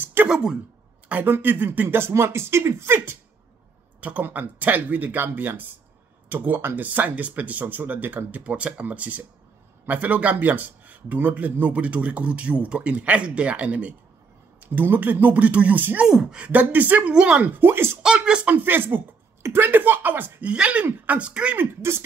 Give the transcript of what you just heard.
Capable. I don't even think that woman is even fit to come and tell we the Gambians to go and sign this petition so that they can deport Sheikh Ahmad Ceesay. My fellow Gambians, do not let nobody to recruit you to inherit their enemy. Do not let nobody to use you. That the same woman who is always on Facebook, 24 hours, yelling and screaming.